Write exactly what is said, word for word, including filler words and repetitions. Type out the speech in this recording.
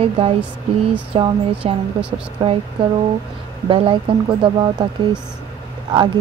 Guys please जाओ मेरे channel को सब्सक्राइब करो, बेल आइकन को दबाओ ताकि इस आगे।